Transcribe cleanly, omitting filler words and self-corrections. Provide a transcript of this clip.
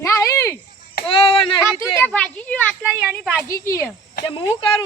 નહીં. ઓ નહીં. આ તું તે ભાજી ગયું આટલા એની ભાજી ગઈ. તે હું કરું?